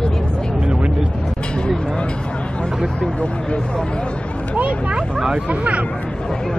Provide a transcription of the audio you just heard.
I mean, the wind is really nice. One lifting. Nice.